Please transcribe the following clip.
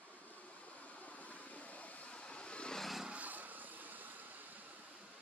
(no speech)